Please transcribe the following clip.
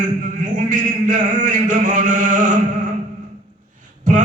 മുഅ്മിനിന്റെ ആയുധമാണ്.